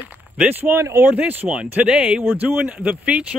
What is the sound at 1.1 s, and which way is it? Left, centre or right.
Speech, right.